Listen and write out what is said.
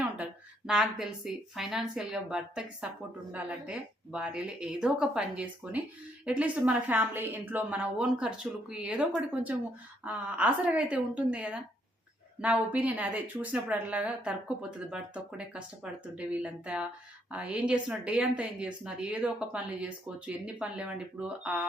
ఉంటారు. నాకు తెలిసి ఫైనాన్షియల్గా భర్తకి సపోర్ట్ ఉండాలంటే భార్యలు ఏదో ఒక పని చేసుకొని అట్లీస్ట్ మన ఫ్యామిలీ, ఇంట్లో మన ఓన్ ఖర్చులకి ఏదో ఒకటి కొంచెం ఆసరాగా అయితే ఉంటుంది కదా! నా ఒపీనియన్ అదే. చూసినప్పుడు అట్లాగా తరుక్కుపోతది. భర్త ఒక్కడే కష్టపడుతుంటే వీళ్ళంతా ఏం చేస్తున్నారు? డే అంతా ఏం చేస్తున్నారు? ఏదో ఒక పనులు చేసుకోవచ్చు. ఎన్ని పనులు ఏవండి ఇప్పుడు.